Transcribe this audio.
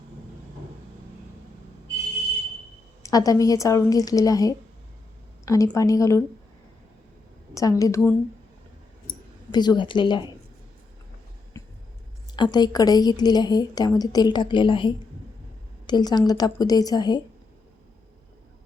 आता मी हे चाळून घेतलेले आहे आणि पाणी घालून चांगले धुवून भिजू घातलेले आहे. आता एक कढई घेतलेली आहे, त्यामध्ये तेल टाकलेलं आहे. तेल चांगलं तापू द्यायचं आहे.